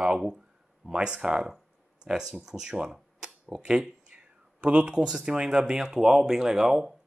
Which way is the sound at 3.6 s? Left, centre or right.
Centre.